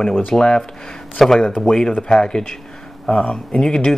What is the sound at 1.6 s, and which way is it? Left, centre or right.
Speech, left.